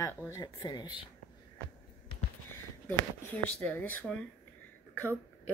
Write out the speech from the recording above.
That wasn't finished. Then here's this one. Coke.